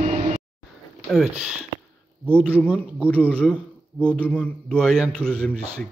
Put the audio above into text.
Evet, Bodrum'un gururu, Bodrum'un duayen turizmcisi.